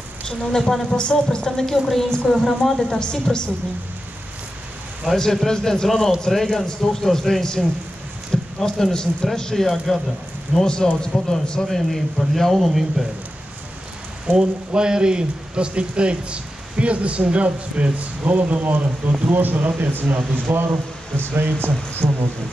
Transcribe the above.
Шановний пане посол, представники української громади та всі присутні. ASV prezidents Ronalds Reigans 1983. Gadā nosauca Padomju Savienību par ļaunumu impēriju. Un, lai arī tas tika teikts 50 gadus pēc Holodomora, to droši var attiecināt uz varu, kas veica šo noziegumu.